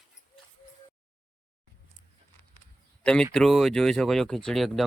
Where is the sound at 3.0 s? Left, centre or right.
Centre.